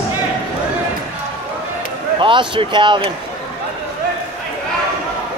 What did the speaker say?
Posture, Calvin.